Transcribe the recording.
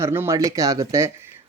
Earn ಮಾಡಲಿಕ್ಕೆ ಆಗುತ್ತೆ.